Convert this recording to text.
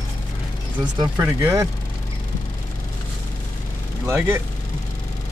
Is this stuff pretty good? You like it?